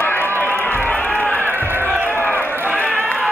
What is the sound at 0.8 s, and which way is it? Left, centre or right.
Run, left.